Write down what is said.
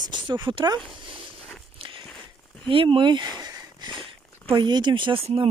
Часов утра. И мы поедем сейчас на